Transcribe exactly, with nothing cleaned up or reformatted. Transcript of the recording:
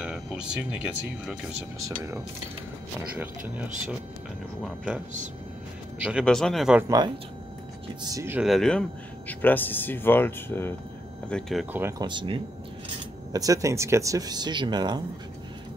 Positive, négative là, que vous apercevez là. Donc, je vais retenir ça à nouveau en place. J'aurai besoin d'un voltmètre qui est ici. Je l'allume. Je place ici volt euh, avec euh, courant continu. À titre indicatif, ici, j'ai ma lampe.